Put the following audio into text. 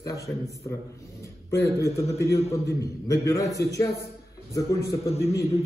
Старшая медсестра. Поэтому это на период пандемии. Набирать сейчас, закончится пандемия, люди.